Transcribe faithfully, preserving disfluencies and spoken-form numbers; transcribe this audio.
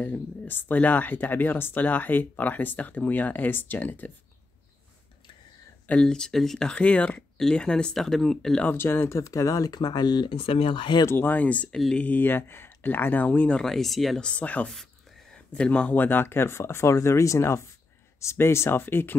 اصطلاحي، تعبير اصطلاحي، فراح نستخدم وياه s genitive. الأخير اللي إحنا نستخدم ال of genitive كذلك مع نسميها ال headlines، اللي هي العناوين الرئيسية للصحف، مثل ما هو ذاكر: for the reason of space of.